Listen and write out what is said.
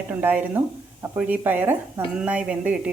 ഉണ്ടായിരുന്നു. അപ്പോൾ ഈ പയർ നന്നായി വെന്ത് കിട്ടി.